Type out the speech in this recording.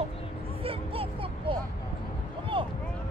Simple football. Come on.